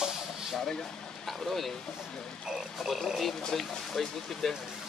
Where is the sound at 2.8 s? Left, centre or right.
Centre.